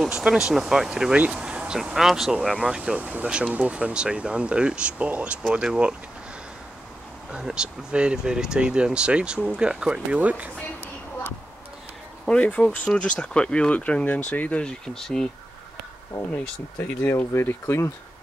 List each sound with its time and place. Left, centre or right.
0.0 s speech: centre
2.0 s speech: centre
2.5 s speech: centre
3.0 s speech: right
7.2 s speech: centre
12.3 s speech: centre; by 14.6 s left
14.6 s speech: centre
16.3 s speech: left
17.3 s speech: left